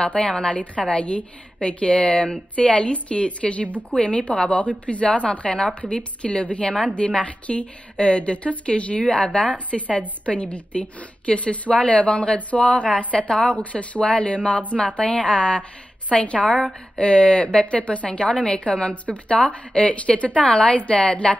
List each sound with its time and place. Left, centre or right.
0.0 s a woman's voice: left
6.7 s a woman's voice: left
7.0 s a woman's voice: left
9.7 s a woman's voice: centre
10.2 s a woman's voice: left
12.6 s a woman's voice: left
13.6 s a woman's voice: left
17.7 s a woman's voice: left